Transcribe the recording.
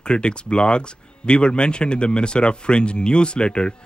Critics blogs. We were mentioned in the Minnesota Fringe newsletter.